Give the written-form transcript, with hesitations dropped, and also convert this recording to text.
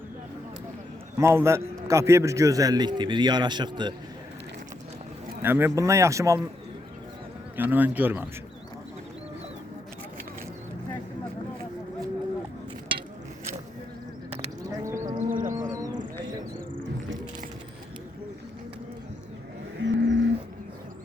Mal da qapıya bir gözəllikdir, bir yaraşıqdır. Yəni bundan yaxşı mal yəni mən görməmişəm.